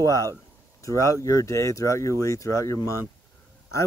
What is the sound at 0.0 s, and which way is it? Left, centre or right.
Speech, left.